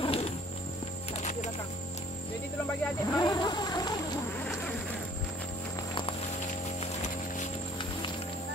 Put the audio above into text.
Tak di belakang. Jadi tolong bagi adik air.